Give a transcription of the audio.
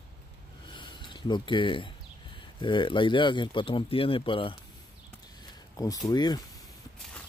Lo que la idea que el patrón tiene para construir.